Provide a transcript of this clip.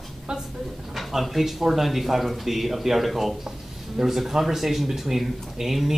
What's the On page 495 of the article, there was a conversation between Amy.